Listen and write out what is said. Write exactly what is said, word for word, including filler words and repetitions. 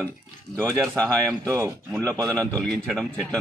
Dozer సహాయంతో ముండ్ల పొదలను తొలగించడం, చెట్లను.